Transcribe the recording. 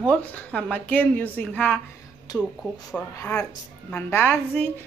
I'm again using her to cook for her mandazi.